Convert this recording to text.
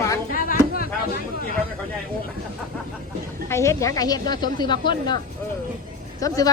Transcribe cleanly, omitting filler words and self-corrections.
ให้เฮ็ดหยังก็เฮ็ดเนาะสมชื่อว่าคนเนาะ สมชื่อว่า